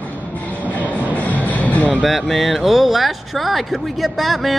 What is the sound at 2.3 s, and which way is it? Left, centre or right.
Speech, centre.